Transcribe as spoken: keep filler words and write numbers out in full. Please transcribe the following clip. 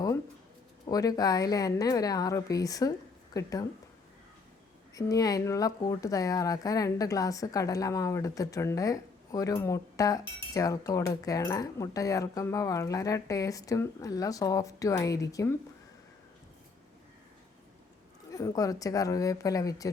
ഒരു കായിൽ തന്നെ ഒരു ആറ് പീസ് കിട്ടും. ഇനി അതിനുള്ള കൂട്ട് തയ്യാറാക്കാൻ രണ്ട് ഗ്ലാസ് കടലമാവ് എടുത്തിട്ടുണ്ട്. ഒരു മുട്ട ചേർത്ത് കൊടുക്കുകയാണ്. മുട്ട ചേർക്കുമ്പോൾ വളരെ ടേസ്റ്റും നല്ല സോഫ്റ്റും ആയിരിക്കും. കുറച്ച് കറിവേപ്പില വെച്ച്.